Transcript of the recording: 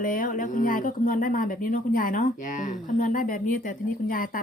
แล้วคุณยายก็คำนวณได้มาแบบนี้เนาะคุณยายเนาะ จ้า คำนวณได้แบบนี้แต่ทีนี้คุณยายตัด